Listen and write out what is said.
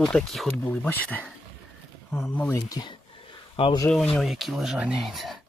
Отаких от були, бачите? Вон, маленькі. А вже у нього які лежать, дивіться.